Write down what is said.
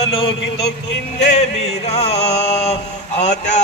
లోకి తొక్కిందే మీరా. ఆ.